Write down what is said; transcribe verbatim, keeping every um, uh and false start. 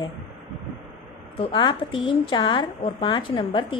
तो आप तीन, चार और पाँच नंबर।